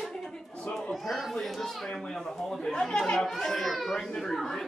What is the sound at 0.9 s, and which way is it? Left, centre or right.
A man's voice, centre.